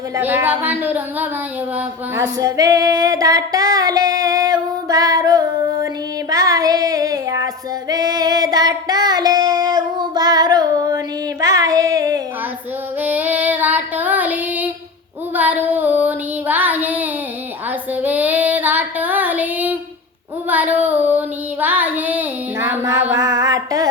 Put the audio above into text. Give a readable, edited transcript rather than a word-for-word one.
जय बा पांडुरंगा माय बापा. आसवे दाटले उभारोनी बाहे, आसवे दाटले उभारोनी बाहे. आसवे दाटली उभारोनी वाहे, आसवे दाटली उभारोनी वाहे. नामा वाट.